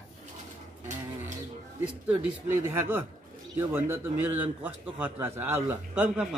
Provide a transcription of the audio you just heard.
ए, त्यस्तो डिस्प्ले देखाएको, त्योभन्दा त मेरो झन् कस्तो खतरा छ। आऊ ल, कम कम।